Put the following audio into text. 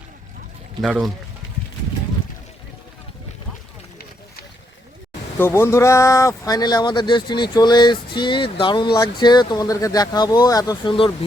দারুণ। তো বন্ধুরা, ফাইনালি আমাদের ডেস্টিনি চলে এসেছি। দারুণ লাগছে, তোমাদেরকে দেখাবো এত সুন্দর।